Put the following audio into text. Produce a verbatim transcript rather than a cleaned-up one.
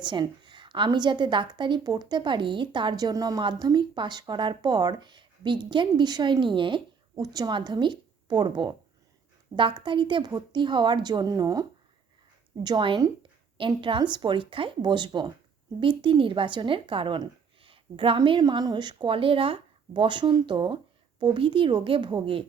আমি যাতে ডাক্তারি পড়তে পারি তার জন্য মাধ্যমিক পাশ করার পর বিজ্ঞান বিষয় নিয়ে উচ্চ মাধ্যমিক পড়ব। ডাক্তারিতে ভর্তি হওয়ার জন্য জয়েন্ট এন্ট্রান্স পরীক্ষায় বসব। বৃত্তি নির্বাচনের কারণ: গ্রামের মানুষ কলেরা, বসন্ত প্রভৃতি রোগে ভোগে।